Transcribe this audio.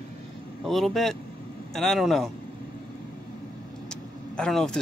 A little bit, and I don't know. I don't know if this